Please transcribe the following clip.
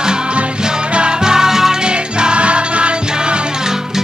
Lloraban esta mañana.